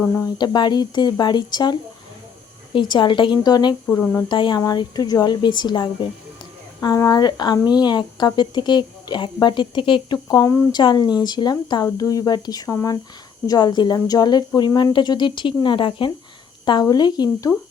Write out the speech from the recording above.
এটা বাড়ির চাল, এই চালটা কিন্তু অনেক পুরনো, তাই আমার একটু জল বেশি লাগবে। আমি এক কাপের থেকে, এক বাটির থেকে একটু কম চাল নিয়েছিলাম, তাও 2 বাটি সমান জল দিলাম। জলের পরিমাণটা যদি ঠিক না রাখেন তাহলে কিন্তু।